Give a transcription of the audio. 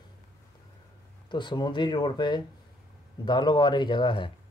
तो समुद्री रोड पे दालोवाल एक जगह है।